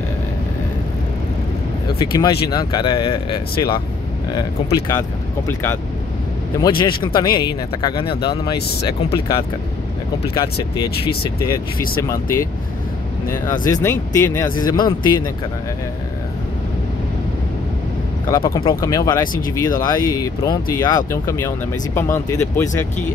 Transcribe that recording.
Eu fico imaginando, cara, sei lá, é complicado, cara, é complicado. Tem um monte de gente que não tá nem aí, né? Tá cagando e andando, mas é complicado, cara. É complicado você ter, é difícil você ter, é difícil você manter, né? Às vezes nem ter, né? Às vezes é manter, né, cara? Fica lá pra comprar um caminhão, vai lá e se endivida lá e pronto, e ah, eu tenho um caminhão, né? Mas ir pra manter depois é que